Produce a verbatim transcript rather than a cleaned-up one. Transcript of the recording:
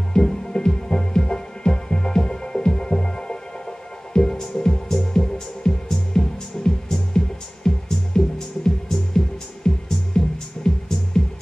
(no speech)